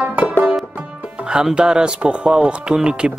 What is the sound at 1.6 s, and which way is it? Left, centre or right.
Speech, centre.